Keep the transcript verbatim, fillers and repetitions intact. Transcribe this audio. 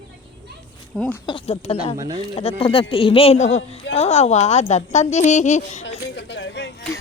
Adatan na. Adatan na ti imen. Oh, oh awa, adatan di.